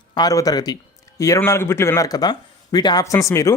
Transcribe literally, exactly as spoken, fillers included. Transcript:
ఆరవ తరగతి. ఈ ఇరవై నాలుగు బిట్లు విన్నారు కదా, వీటి ఆప్షన్స్ మీరు.